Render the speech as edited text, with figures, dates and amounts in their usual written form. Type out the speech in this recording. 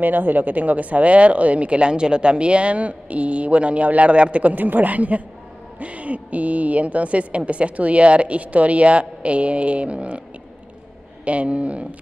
Menos de lo que tengo que saber, o de Michelangelo también, y bueno, ni hablar de arte contemporánea. Y entonces empecé a estudiar historia en